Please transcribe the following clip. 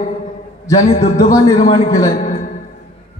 ज्यांनी दबदबा निर्माण केलाय.